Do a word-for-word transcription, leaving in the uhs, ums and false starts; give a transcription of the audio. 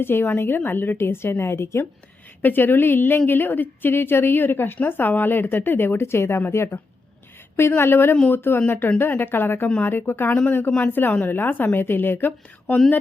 ചെയ്യുവാണെങ്കിൽ നല്ലൊരു ടേസ്റ്റ് തന്നെ ആയിരിക്കും. ഇപ്പോൾ ചെറിയുള്ളി ഇല്ലെങ്കിൽ ഒരു ഇച്ചിരി ചെറിയൊരു കഷ്ണം സവാള എടുത്തിട്ട് ഇതേകൂട്ടി ചെയ്താൽ മതി കേട്ടോ. അപ്പോൾ ഇത് നല്ലപോലെ മൂത്ത് വന്നിട്ടുണ്ട്. അതിന്റെ കളറൊക്കെ മാറി കാണുമ്പോൾ നിങ്ങൾക്ക് മനസ്സിലാവുന്നുണ്ടല്ലോ. ആ സമയത്തിലേക്ക് ഒന്നര.